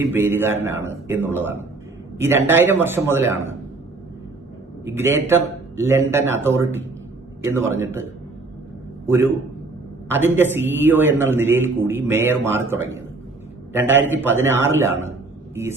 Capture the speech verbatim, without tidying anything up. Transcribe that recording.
പേരുകാരനാണ് എന്നുള്ളതാണ്. ഈ രണ്ടായിരം വർഷം മുതലാണ് ഈ greater London authority എന്ന് പറഞ്ഞിട്ട് ഒരു അതിന്റെ സിഇഒ എന്ന നിലയിൽ കൂടി മേയർ മാറി തുടങ്ങിയത്. രണ്ടായിരത്തി പതിനാറിലാണ് ഈ.